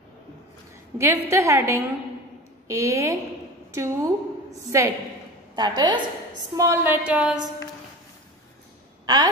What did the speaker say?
Give the heading A to Z, that is small letters. As